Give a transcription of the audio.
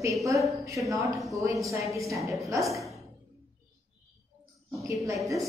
Paper should not go inside the standard flask. Keep like this.